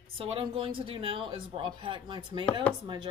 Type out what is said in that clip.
So what I'm going to do now is raw pack my tomatoes. My